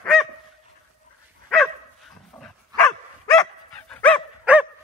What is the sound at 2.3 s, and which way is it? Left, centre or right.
Dog, centre.